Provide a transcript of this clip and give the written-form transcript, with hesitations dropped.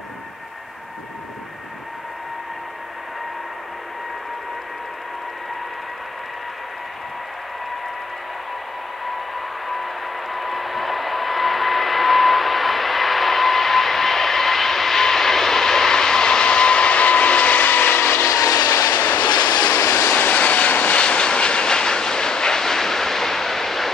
(no speech)